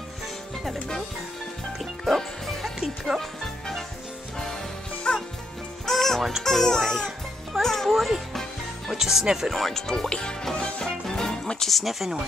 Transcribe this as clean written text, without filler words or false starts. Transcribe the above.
Hello, girl. Pink girl. Hi, pink girl. Orange boy. Orange boy. What you sniffing, orange boy? What you sniffing, orange?